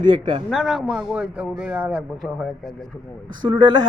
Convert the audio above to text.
একটা। না না মা গো, এটা উড়ে আর এক বছর হয় একটা গেছে মোবাইল। চুল উঠাইলে।